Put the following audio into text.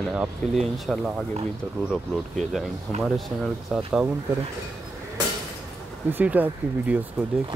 आपके लिए इंशाल्लाह आगे भी ज़रूर अपलोड किए जाएंगे। हमारे चैनल के साथ ताउन करें, इसी टाइप की वीडियोस को देखें।